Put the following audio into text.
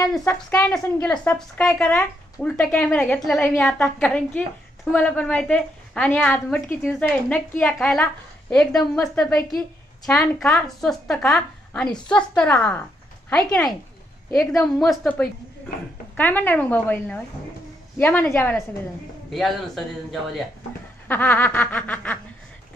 Subscribe नसेल केलं, subscribe करा. उलटा कॅमेरा घेतलेला आहे मी आता, कारण की तुम्हाला पण माहिती आहे. आणि आज मटकीची उसळ आहे, नक्की या खायला. एकदम मस्तपैकी छान खा, स्वस्त खा आणि स्वस्त राहा, हाय की नाही? एकदम मस्तपैकी. काय म्हणणार मग भाऊ ना? या म्हणा जेवायला सगळेजण. या जण सगळेजण जेवायला या.